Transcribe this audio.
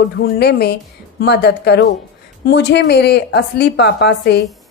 ढूंढने में मदद करो। मुझे मेरे असली पापा से।